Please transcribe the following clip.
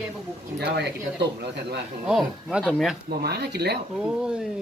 ยาว่าอยากกินข้าวต้มแล้วท่านว่า โอ้มาตัวเมีย บ่มากินแล้ว โอ้ย